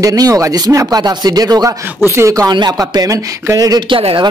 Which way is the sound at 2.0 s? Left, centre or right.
Right.